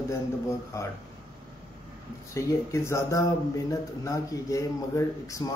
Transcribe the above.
Than the work hard. सही है कि ज़्यादा मेहनत ना की जाए, मगर एक स्मार्ट।